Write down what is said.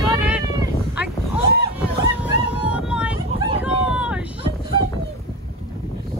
Got it. Oh my gosh.